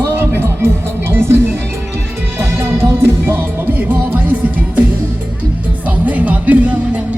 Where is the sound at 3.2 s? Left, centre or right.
Right.